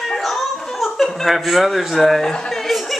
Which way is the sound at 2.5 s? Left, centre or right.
Centre.